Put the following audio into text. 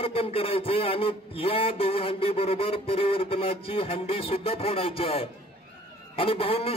परिवर्तन करायचे आणि या दहीहंडी बरोबर परिवर्तनाची हंडी सुद्धा फोडायची आहे. आणि भाऊंनी.